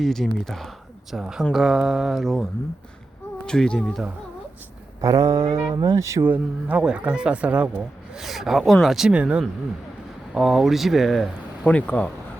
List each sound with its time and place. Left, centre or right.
0.0 s mantra: centre
1.1 s speech: centre
1.5 s mantra: centre
3.4 s speech: centre
4.9 s speech: right
6.2 s speech: right
8.2 s mantra: centre
9.0 s speech: centre
10.3 s mantra: centre
11.6 s speech: left